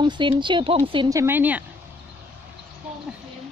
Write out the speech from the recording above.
งศิลป์ชื่อพงศิลป์ใช่ไหมเนี่ย